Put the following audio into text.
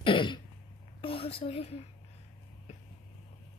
Oh, sorry.